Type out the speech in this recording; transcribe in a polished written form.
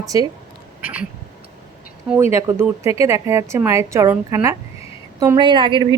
আছে। ওই দেখো দূর থেকে দেখা যাচ্ছে মায়ের চরণখানা। তোমরা এর আগের।